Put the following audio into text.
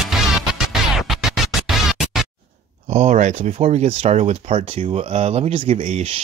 Alright, so before we get started with part 2, let me just give a